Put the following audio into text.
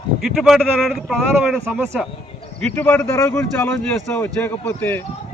గిట్టుబాటు ధర అనేది ప్రధానమైన సమస్య. గిట్టుబాటు ధర గురించి ఆలోచన చేయకపోతే.